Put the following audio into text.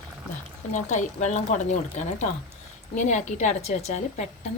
അപ്പം ഞാൻ വെള്ളം കുടഞ്ഞു കൊടുക്കുകയാണ് കേട്ടോ. ഇങ്ങനെ ആക്കിയിട്ട് അടച്ച് വെച്ചാൽ പെട്ടെന്ന്.